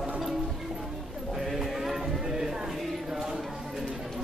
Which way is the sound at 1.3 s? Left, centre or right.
Centre.